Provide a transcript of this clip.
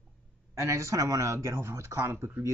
And I just kind of want to get over with comic book reviews.